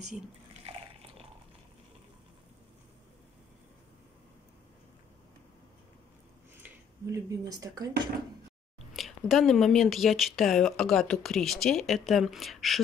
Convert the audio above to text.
Мой любимый стаканчик. В данный момент я читаю Агату Кристи. Это